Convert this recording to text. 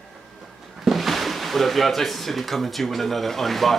What up, y'all? Texas City coming to you with another unboxing.